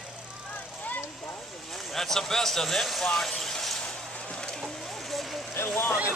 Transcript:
That's the best of then Fox. And Long.